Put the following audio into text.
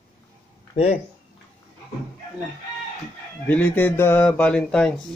Eh. Belated Valentine's.